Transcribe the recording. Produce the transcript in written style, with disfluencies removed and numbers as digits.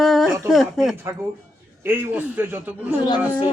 যত পাপী থাকুক, এই বস্ত্রে যতগুলো সুতা আছে।